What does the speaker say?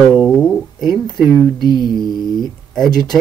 Into the